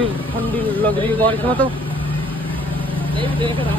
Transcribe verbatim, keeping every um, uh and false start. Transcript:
ठंडी लग रही है बारिश में तो।